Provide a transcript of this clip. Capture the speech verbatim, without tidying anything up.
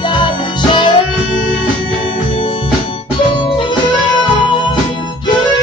Sharon.